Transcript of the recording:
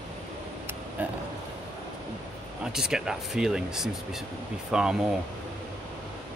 I just get that feeling it seems to be far more.